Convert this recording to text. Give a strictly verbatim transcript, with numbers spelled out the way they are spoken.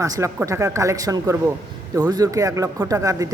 পাঁচ লক্ষ টাকা কালেকশন করব। তো হুজুরকে এক লক্ষ টাকা দিতে।